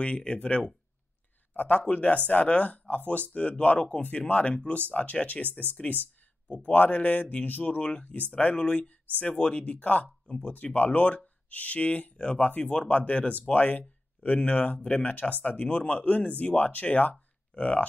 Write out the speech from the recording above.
Evreu. Atacul de aseară a fost doar o confirmare în plus a ceea ce este scris. Popoarele din jurul Israelului se vor ridica împotriva lor și va fi vorba de războaie în vremea aceasta din urmă. În ziua aceea,